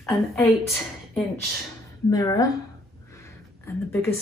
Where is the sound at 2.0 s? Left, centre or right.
Centre.